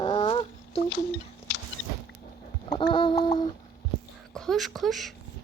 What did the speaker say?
Aa, doğru. Aa, koş koş.